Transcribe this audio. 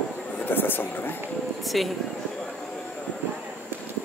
Me gusta esa sombra, ¿eh? Sí.